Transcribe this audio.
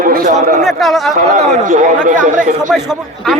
উনি সম্পূর্ণ একটা আলাদা মানুষ। ওনাকে আমরা সবাই।